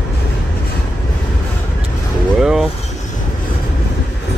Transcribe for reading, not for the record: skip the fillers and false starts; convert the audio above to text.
Well.